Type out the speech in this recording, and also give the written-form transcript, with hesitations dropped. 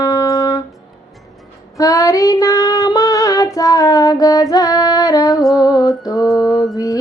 हरिनामाचा गजर होतो.